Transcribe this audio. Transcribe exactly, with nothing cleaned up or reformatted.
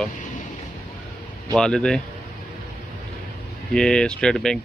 वालिद है। ये स्टेट बैंक।